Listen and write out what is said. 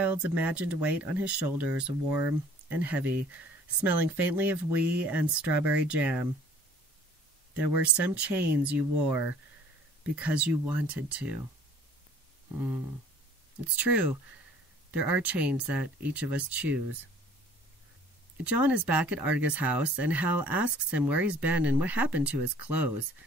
Child's imagined weight on his shoulders, warm and heavy, smelling faintly of wee and strawberry jam. There were some chains you wore because you wanted to. It's true. There are chains that each of us choose. John is back at Arga's house, and Hal asks him where he's been and what happened to his clothes.